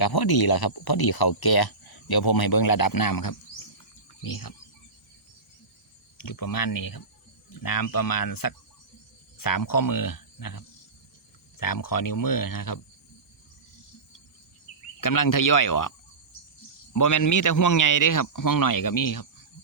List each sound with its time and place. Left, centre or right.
0.0 s speech: left
6.1 s speech: left
15.0 s speech: left